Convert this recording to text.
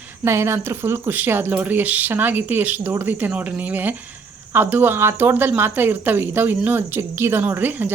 ನಯನ ಅಂತೂ ಫುಲ್ ಖುಷಿ ಆದ್ಲು ನೋಡ್ರಿ. ಎಷ್ಟು ಚೆನ್ನಾಗೈತಿ, ಎಷ್ಟು ದೊಡ್ಡದೈತೆ ನೋಡ್ರಿ ನೀವೇ. ಅದು ಆ ತೋಟದಲ್ಲಿ ಮಾತ್ರ ಇರ್ತವೆ. ಇದಾವೆ ಇನ್ನೂ ಜಗ್ಗಿ ಇದಾವೆ ನೋಡ್ರಿ.